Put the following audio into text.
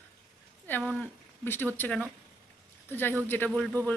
এমন বৃষ্টি হচ্ছে কেন? তো যাই হোক, যেটা বলবো।